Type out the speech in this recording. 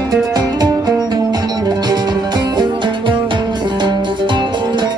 (no speech)